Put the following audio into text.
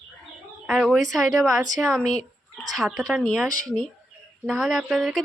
আর ওই সাইডেও আছে, আমি ছাতাটা নিয়ে আসিনি, নাহলে আপনাদেরকে।